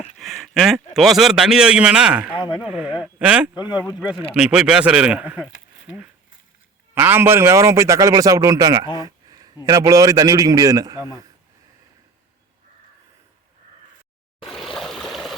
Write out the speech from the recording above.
தோசை வேறு தண்ணி வைக்குமேண்ணா. ஆமாம், என்ன பண்ணுறது? ஆ? சொல்லுங்க, பிடிச்சி பேசுங்க. நீங்கள் போய் பேசுகிற இருங்க. நான் பாருங்க விவரமாக போய் தக்காளி பழம் சாப்பிட்டு வந்துட்டாங்க. ஏன்னா புள்ள வரைக்கும் தண்ணி குடிக்க முடியாதுன்னு. ஆமாம்.